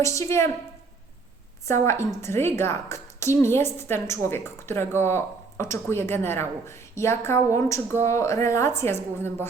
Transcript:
Właściwie cała intryga, kim jest ten człowiek, którego oczekuje generał, jaka łączy go relacja z głównym bohaterem.